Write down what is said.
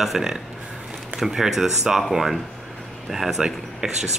In it compared to the stock one that has like extra.